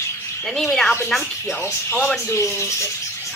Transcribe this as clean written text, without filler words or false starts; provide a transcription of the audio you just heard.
แต่นี่มีนาเอาเป็นน้ำเขียว เพราะว่ามันดู